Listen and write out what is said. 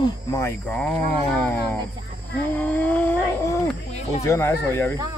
My God. Funciona eso, ya vi.